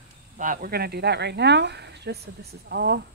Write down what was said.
But we're gonna do that right now, just so this is all